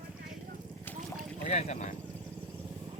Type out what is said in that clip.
ของยายสมาน